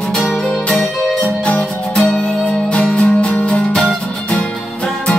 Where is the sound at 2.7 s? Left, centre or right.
Left.